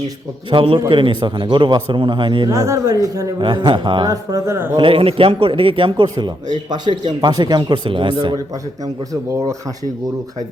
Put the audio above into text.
সব লুট করে নিয়েছে ওখানে, গরু বাছুর মনে হয় নিয়ে নিয়ে। রাজার বাড়ি এখানে। হ্যাঁ। তাহলে এখানে ক্যাম্প, এটাকে ক্যাম্প করছিল? এই পাশে ক্যাম্প, পাশে ক্যাম্প করছিল। আচ্ছা, বাড়ির পাশে ক্যাম্প করছে, বড় বড় খাসি গরু খাই।